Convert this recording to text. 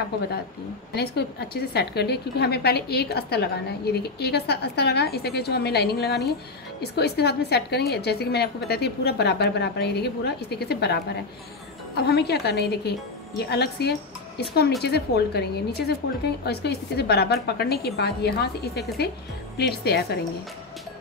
आपको बताती हूँ। मैंने इसको अच्छे से सेट कर लिया क्योंकि हमें पहले एक अस्तर लगाना है। ये देखिए एक अस्तर लगा, इस तरह जो हमें लाइनिंग लगानी है इसको इसके साथ में सेट करेंगे। जैसे कि मैंने आपको बताया था पूरा बराबर बराबर है, ये देखिए पूरा इस तरीके से बराबर है। अब हमें क्या करना है, देखिए ये अलग से है, इसको हम नीचे से फोल्ड करेंगे, नीचे से फोल्ड करेंगे और इसको इस तरीके से बराबर पकड़ने के बाद यहाँ से इस तरीके से प्लीट्स तैयार करेंगे।